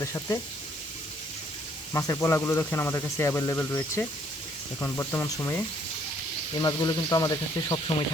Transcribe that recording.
সাথে। মাছের পোলাগুলো দেখেন আমাদের কাছে অ্যাভেলেবেল রয়েছে এখন বর্তমান সময়ে। এই মাছগুলো কিন্তু আমাদের কাছে সব সময়।